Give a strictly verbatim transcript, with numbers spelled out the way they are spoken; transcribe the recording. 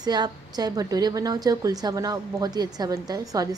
से आप चाहे भटूरे बनाओ चाहे कुलचा बनाओ, बहुत ही अच्छा बनता है, स्वादिष्ट।